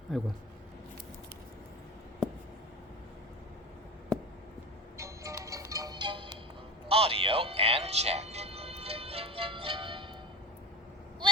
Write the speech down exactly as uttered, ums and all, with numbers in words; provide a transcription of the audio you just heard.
아이고. Audio and check.